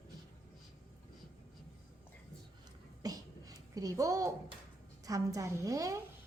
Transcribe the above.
네, 그리고 잠자리에.